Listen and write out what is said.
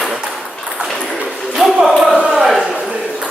Ну попадайся, блин.